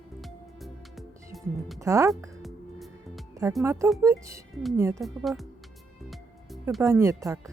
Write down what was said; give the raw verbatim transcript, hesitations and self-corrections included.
Dziwne. Tak? Tak ma to być? Nie, to chyba... Chyba nie tak.